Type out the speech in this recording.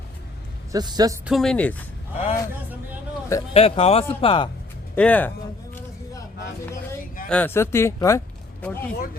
Just 2 minutes. 예, 가와스파. 예. 예, 30, right? 40.